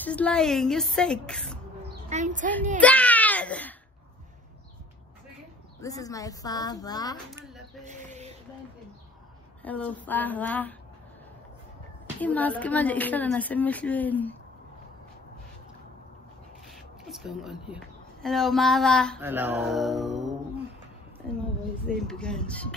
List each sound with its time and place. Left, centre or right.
0.0 s a woman's voice: centre
1.8 s a sound: right
2.8 s baby cry: centre
5.8 s speech: centre
7.3 s speech: centre
7.8 s a sound: right
9.6 s a woman's voice: centre
12.2 s a woman's voice: centre
16.6 s speech: centre
21.8 s a woman's voice: centre